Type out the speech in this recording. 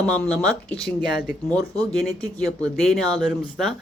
Tamamlamak için geldik. Morfogenetik yapı DNA'larımızda.